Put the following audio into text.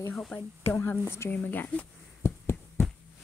I hope I don't have this dream again.